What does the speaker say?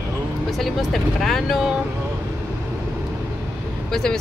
Hoy salimos temprano. Pues se me